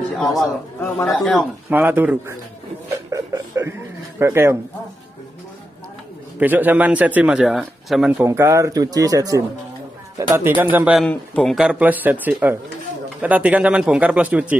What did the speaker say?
Awal malah turu. Malah turu. Kayak keong. Besok sampean set SIM Mas ya. Sampean bongkar, cuci, set SIM. Kayak tadi kan sampean bongkar plus set SIM. Kayak tadi kan sampean bongkar plus cuci.